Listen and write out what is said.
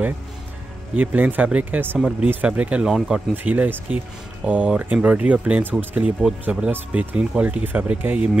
है। ये plane fabric है, summer breeze fabric है, lawn cotton feel है इसकी और एम्ब्रॉयडरी और प्लेन सूट्स के लिए बहुत ज़बरदस्त बेहतरीन क्वालिटी की फैब्रिक है। ये।